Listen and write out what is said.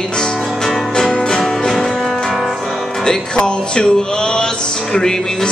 They call to us screaming.